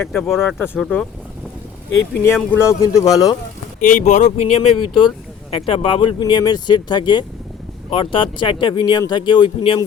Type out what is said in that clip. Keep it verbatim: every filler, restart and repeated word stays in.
একটা বড় একটা ছোট। এই প্রিমিয়ামগুলোও কিন্তু ভালো। এই বড় প্রিমিয়ামের ভিতর একটা বাবুল প্রিমিয়ামের সেট থাকে, অর্থাৎ চারটা প্রিমিয়াম থাকে। ওই প্রিমিয়াম।